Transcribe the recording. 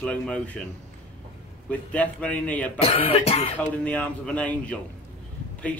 Slow motion. With death very near, Baker felt he was held in the arms of an angel. Peace.